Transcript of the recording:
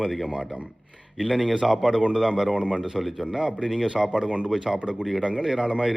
அனுமதிக்க மாட்டோம். இல்லை நீங்கள் சாப்பாடு கொண்டு தான் வரணுமென்று சொல்லி சொன்னால் அப்படி நீங்கள் சாப்பாடு கொண்டு போய் சாப்பிடக்கூடிய இடங்கள் ஏராளமாக.